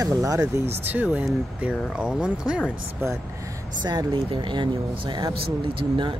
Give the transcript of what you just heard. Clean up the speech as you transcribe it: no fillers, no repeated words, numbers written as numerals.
I have a lot of these too, and they're all on clearance, but sadly they're annuals. I absolutely do not